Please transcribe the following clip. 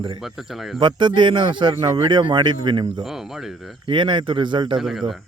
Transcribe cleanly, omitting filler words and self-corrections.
ಭತ್ತ ಚೆನ್ನಾಗಿದೆ. ಭತ್ತದ್ದೇನು ಸರ್, ನಾವು ವಿಡಿಯೋ ಮಾಡಿದ್ವಿ ನಿಮ್ಮದು. ಹ್ಞೂ, ಮಾಡಿದ್ರಿ. ಏನಾಯಿತು ರಿಸಲ್ಟ್ ಅದ್ರದ್ದು?